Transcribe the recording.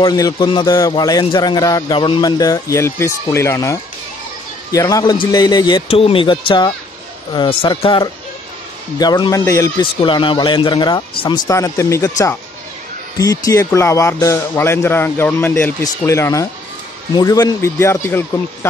ഇപ്പോൾ നിൽക്കുന്നത് Valayanchirangara government LP സ്കൂളിലാണ്. എറണാകുളം ജില്ലയിലെ ഏറ്റവും മികച്ച സർക്കാർ ഗവൺമെൻറ് LP സ്കൂളാണ് വളയൻചിറങ്ങര. സംസ്ഥാനത്തെ മികച്ച PTA-ക്കുള്ള award Valayanchirangara government LP സ്കൂളിലാണ്. മുഴുവൻ വിദ്യാർത്ഥികൾക്കും.